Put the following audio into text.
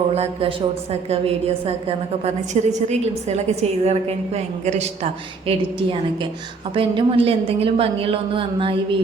റോളാക്കുക, shorts ആക്കുക, videos ആക്കുക എന്നൊക്കെ പറഞ്ഞ് ചെറിയ ചെറിയ ഗ്ലിംസുകളൊക്കെ ചെയ്ത് നടക്കാൻ എനിക്ക് ഭയങ്കര ഇഷ്ടമാണ്, എഡിറ്റ് ചെയ്യാനൊക്കെ. അപ്പോൾ എന്റെ മുന്നിൽ എന്തെങ്കിലും ഭംഗിയുള്ള ഒന്ന് വന്നാൽ ഈ